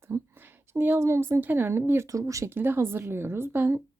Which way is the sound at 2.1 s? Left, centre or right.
Right.